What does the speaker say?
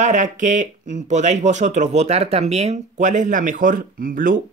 Para que podáis vosotros votar también cuál es la mejor Blue.